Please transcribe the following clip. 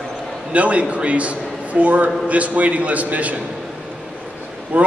No increase for this waiting list mission. We're